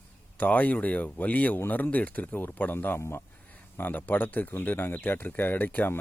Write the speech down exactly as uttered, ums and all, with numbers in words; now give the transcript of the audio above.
தாயுடைய வலியை உணர்ந்து எடுத்திருக்க ஒரு படம் தான் அம்மா. நான் அந்த படத்துக்கு வந்து நாங்கள் தேட்டருக்கு கிடைக்காம.